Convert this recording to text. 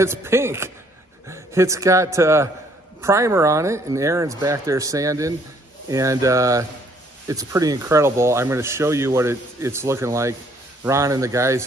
It's pink. It's got primer on it, and Aaron's back there sanding, and it's pretty incredible. I'm going to show you what it's looking like. Ron and the guys